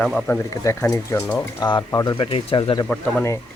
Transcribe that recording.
আপনাদেরকে দেখানোর জন্য। আর পাউডার ব্যাটারি চার্জারে বর্তমানে